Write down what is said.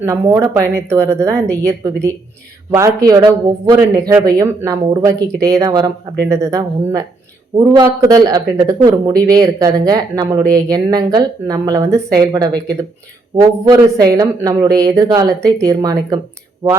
நம்மோட பயணித்து வர்றது தான் இந்த ஈர்ப்பு விதி. வாழ்க்கையோட ஒவ்வொரு நிகழ்வையும் நாம் உருவாக்கிக்கிட்டே தான் வரோம் அப்படின்றது தான் உண்மை. உருவாக்குதல் அப்படின்றதுக்கு ஒரு முடிவே இருக்காதுங்க. நம்மளுடைய எண்ணங்கள் நம்மளை வந்து செயல்பட வைக்குது. ஒவ்வொரு செயலும் நம்மளுடைய எதிர்காலத்தை தீர்மானிக்கும்.